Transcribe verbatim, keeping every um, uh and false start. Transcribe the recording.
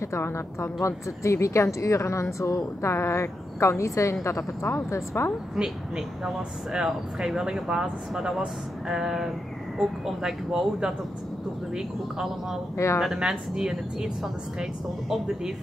Gedaan hebt dan? Want die weekenduren en zo, dat kan niet zijn dat dat betaald is, wel? Nee, nee, dat was uh, op vrijwillige basis, maar dat was uh, ook omdat ik wou dat het door de week ook allemaal, Ja. dat de mensen die in het heetst van de strijd stonden op de leeftijd.